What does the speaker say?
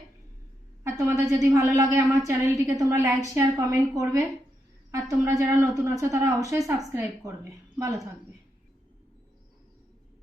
আর তোমাদের যদি ভালো লাগে আমার চ্যানেলটিকে তোমরা like, share, comment করবে। আর তোমরা যারা নতুন আছো তারা অবশ্যই সাবস্ক্রাইব করবে। ভালো থাকবে।